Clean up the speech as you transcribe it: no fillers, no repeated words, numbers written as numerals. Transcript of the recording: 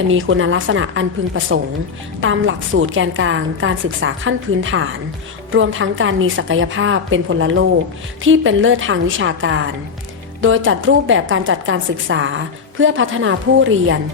มีคุณลักษณะอันพึงประสงค์ ตามหลักสูตรแกนกลางการศึกษาขั้นพื้นฐาน รวมทั้งการมีศักยภาพเป็นพลโลกที่เป็นเลิศทางวิชาการ โดยจัดรูปแบบการจัดการศึกษาเพื่อพัฒนาผู้เรียน